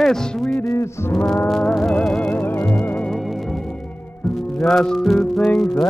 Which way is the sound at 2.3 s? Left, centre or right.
Left.